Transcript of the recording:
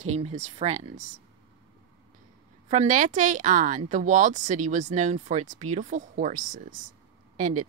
Became his friends. From that day on, the walled city was known for its beautiful horses and its